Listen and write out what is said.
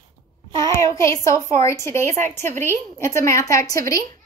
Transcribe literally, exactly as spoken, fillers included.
Hi, okay, so for today's activity, it's a math activity.